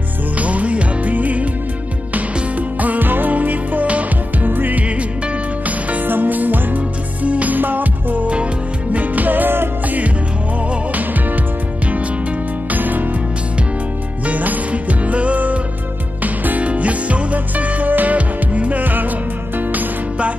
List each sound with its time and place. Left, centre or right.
0.4 s music: right
2.8 s music: right
4.5 s music: right
6.0 s music: right
7.2 s music: right
7.5 s music: right
12.7 s music: right
14.2 s music: right